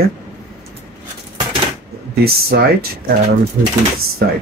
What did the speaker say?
This side and this side.